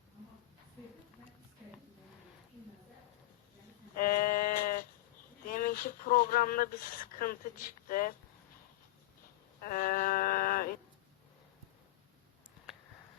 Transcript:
Deminki programda bir sıkıntı çıktı.